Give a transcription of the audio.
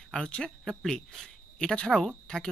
আর হচ্ছে একটা প্লে। এটা ছাড়াও থাকে।